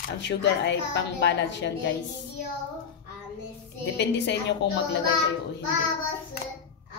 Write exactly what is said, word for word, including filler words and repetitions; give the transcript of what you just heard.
Ang sugar ay pang-balance yan, guys. Depende sa inyo kung maglagay kayo o hindi. Babası.